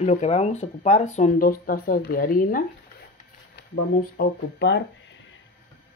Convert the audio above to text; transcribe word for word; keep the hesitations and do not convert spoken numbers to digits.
Lo que vamos a ocupar son dos tazas de harina. Vamos a ocupar